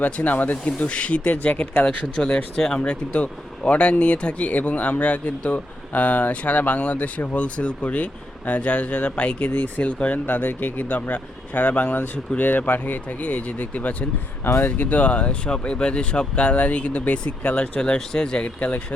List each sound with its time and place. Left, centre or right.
0.2 s speech: left
0.8 s speech: left
2.6 s speech: centre
2.9 s speech: left
9.5 s speech: left
9.8 s speech: left
10.2 s speech: left
11.1 s speech: left
17.7 s speech: centre
18.4 s speech: left